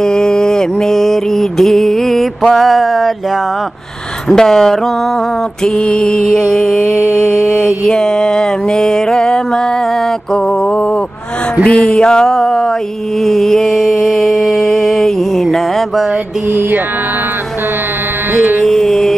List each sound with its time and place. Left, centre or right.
0.0 s mantra: centre
4.3 s mantra: centre
11.6 s music: left
11.9 s mantra: centre
16.4 s mantra: right
18.3 s music: right
18.6 s mantra: centre